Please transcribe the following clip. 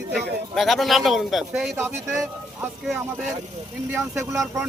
ব্যাস, আপনার নামটা বলুন ব্যাস। সেই দাবিতে আজকে আমাদের Indian secular front.